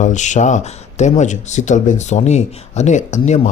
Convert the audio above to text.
શાહ તેમજ શીતલબેન સોની અને અન્ય.